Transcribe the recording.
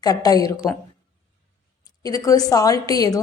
கரெக்டாக இருக்கும். இதுக்கு சால்ட்டு எதுவும்.